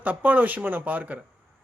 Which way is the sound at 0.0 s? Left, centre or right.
Right.